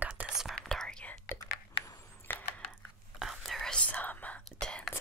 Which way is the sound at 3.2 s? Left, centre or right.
Centre.